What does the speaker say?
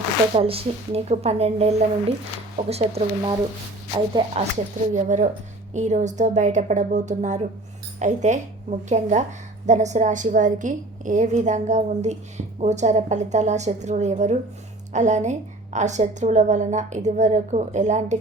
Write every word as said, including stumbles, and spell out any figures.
కలిసి నీకు పన్నెండేళ్ల నుండి ఒక శత్రువు ఉన్నారు. అయితే ఆ శత్రువు ఎవరో ఈ రోజుతో బయటపడబోతున్నారు. అయితే ముఖ్యంగా ధనుసు రాశి వారికి ఏ విధంగా ఉంది గోచార ఫలితాలు, ఆ శత్రువులు ఎవరు, అలానే ఆ శత్రువుల వలన ఇదివరకు ఎలాంటి